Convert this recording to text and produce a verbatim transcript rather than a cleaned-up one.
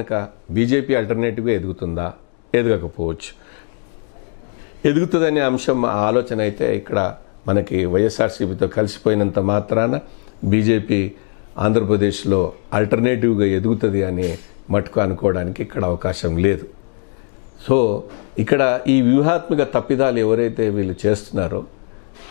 కనుక బీజేపీ ఆల్టర్నేటివ్గా ఎదుగుతుందా? ఎదగకపోవచ్చు. ఎదుగుతుందనే అంశం ఆలోచన అయితే ఇక్కడ మనకి వైఎస్ఆర్సీపీతో కలిసిపోయినంత మాత్రాన బీజేపీ ఆంధ్రప్రదేశ్లో ఆల్టర్నేటివ్గా ఎదుగుతుంది అని మటుకు అనుకోవడానికి ఇక్కడ అవకాశం లేదు. సో ఇక్కడ ఈ వ్యూహాత్మక తప్పిదాలు ఎవరైతే వీళ్ళు చేస్తున్నారో.